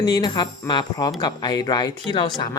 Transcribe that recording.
นี้นะครับมาพร้อมกับ iDrive ที่เราสามารถ